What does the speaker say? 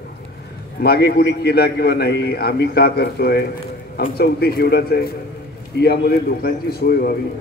मागे कोणी केला किंवा नाही, आम्ही का करतोय, आमचा उद्देश एवढाच आहे की यामध्ये लोकांची सोय व्हावी.